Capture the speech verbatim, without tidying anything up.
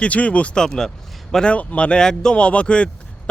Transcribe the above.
কিছুই বুঝতাম না, মানে মানে একদম অবাক হয়ে।